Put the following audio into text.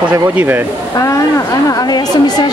Akože vodivé. Áno, áno, ale ja som myslela,